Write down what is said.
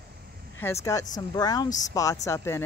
Has got some brown spots up in